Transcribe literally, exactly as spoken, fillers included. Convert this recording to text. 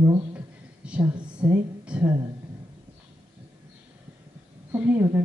Rock, chassé, turn. From here we're going